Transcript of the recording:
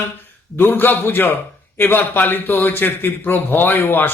দুর্গাপুজো এবার পালিত হয়েছে তীব্র ভয় ও।